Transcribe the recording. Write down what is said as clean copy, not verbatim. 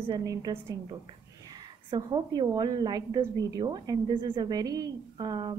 An interesting book. So hope you all like this video, and this is a very